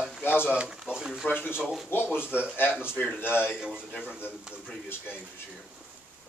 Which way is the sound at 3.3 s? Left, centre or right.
Right.